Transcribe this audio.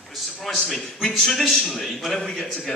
It surprised me. We traditionally, whenever we get together,